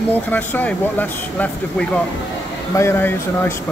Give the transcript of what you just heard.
More can I say? What less left have we got? Mayonnaise and iceberg.